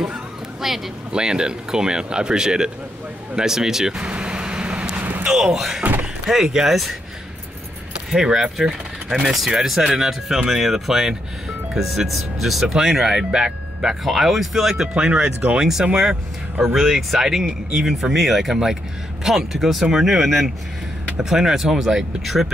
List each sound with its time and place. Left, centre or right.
0.6 s speech: centre
1.1 s speech: centre
4.0 s vehicle: right
5.2 s speech: centre
8.1 s speech: centre